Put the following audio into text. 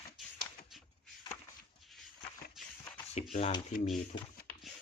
10ล่างที่มีทุก